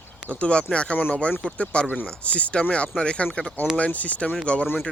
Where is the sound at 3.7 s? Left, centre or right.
Left.